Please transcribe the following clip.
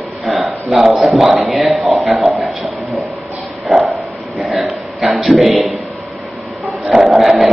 เรา support ในแง่ของการออกแบบ shop ทั้งหมด ครับ นะฮะการ train